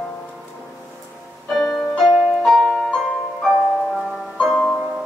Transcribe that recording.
(no speech)